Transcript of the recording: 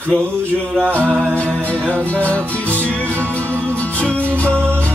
Close your eyes and I kiss you tomorrow.